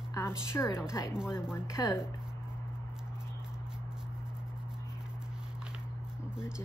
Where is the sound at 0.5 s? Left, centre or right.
Centre.